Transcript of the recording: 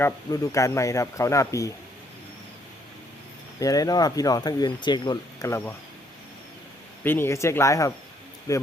ครับฤดูกาลใหม่ครับ เขาหน้าปี เป็นอะไรเนาะพี่น้องทั้งอื่นเช็ครถกันแล้วบ่ ปีนี้ก็เช็คหลายครับ เริ่ม